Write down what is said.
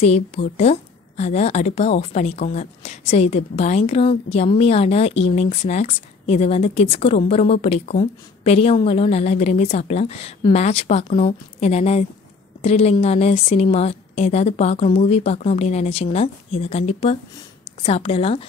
Save போட்டு அதை அடுப்பை ஆஃப் பண்ணிக்கோங்க. ஸோ இது பயங்கரம் யம்மியான ஈவினிங் ஸ்நாக்ஸ். இது வந்து கிட்ஸ்க்கு ரொம்ப ரொம்ப பிடிக்கும். பெரியவங்களும் நல்லா விரும்பி சாப்பிட்லாம். மேட்ச் பார்க்கணும், இல்லைன்னா த்ரில்லிங்கான சினிமா ஏதாவது பார்க்கணும், மூவி பார்க்கணும் அப்படின்னு நினச்சிங்கன்னா இதை கண்டிப்பாக சாப்பிடலாம்.